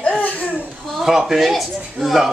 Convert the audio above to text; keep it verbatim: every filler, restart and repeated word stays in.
Poppet love.